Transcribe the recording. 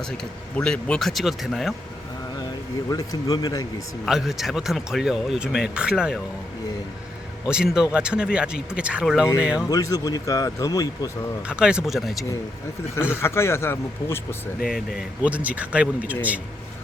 이렇게 몰래 몰카 찍어도 되나요? 아, 예, 원래 그 묘미라는 게 있습니다. 아, 그 잘못하면 걸려. 요즘에 큰일 나요. 예. 어신도가 천엽이 아주 이쁘게 잘 올라오네요. 예, 멀리서 보니까 너무 이뻐서. 가까이서 보잖아요, 지금. 예. 아니, 근데 그래서 가까이 와서 한번 보고 싶었어요. 네네. 뭐든지 가까이 보는 게 좋지. 예.